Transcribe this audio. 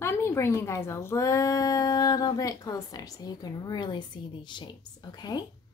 Let me bring you guys a little bit closer so you can really see these shapes, okay?